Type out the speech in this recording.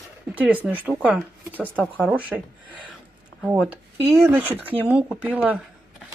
Интересная штука, состав хороший. Вот. И, значит, к нему купила.